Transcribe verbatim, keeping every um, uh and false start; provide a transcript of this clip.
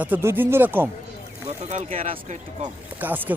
তো দুই দিন ধরে কম। গতকালকে আর আজকে একটু কম। আজকে।